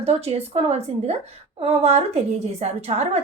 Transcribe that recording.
చేసుకొనవలసిందిగా వారు తెలియజేశారు. చారుమతి.